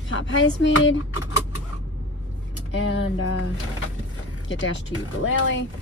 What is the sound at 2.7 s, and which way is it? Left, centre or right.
Speech, left.